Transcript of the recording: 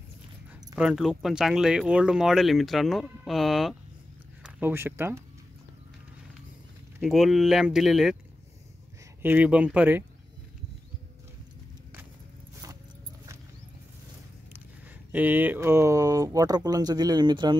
Front look पण चांगलं आहे. ओल्ड मॉडेल आहे मित्रांनो. बघू शकता, गोल लॅम्प दिलेले आहेत, हेवी बंपर आहे. हे वॉटर कूलरचं दिलेलं आहे मित्रांनो.